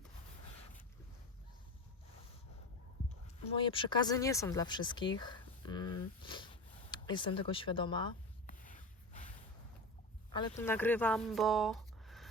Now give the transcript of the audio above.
Moje przekazy nie są dla wszystkich. Jestem tego świadoma. Ale to nagrywam, bo